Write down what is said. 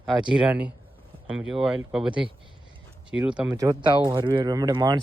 આ જીરાની. આમ જો આ લોકો બધી જીરું તમે જોતા હો હરવે હરવે હમણાં માણસ.